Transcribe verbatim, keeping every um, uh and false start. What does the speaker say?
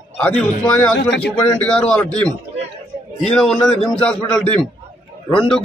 అది Osmania hospital superintendent గారు వాళ్ళ టీం, ఈయన ఉన్నది నిమ్స్ హాస్పిటల్ టీం. రెండు.